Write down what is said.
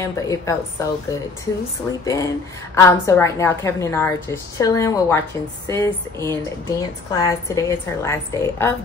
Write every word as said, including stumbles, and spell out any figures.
But it felt so good to sleep in. Um, so right now, Kevin and I are just chilling. We're watching Sis in dance class. Today is her last day of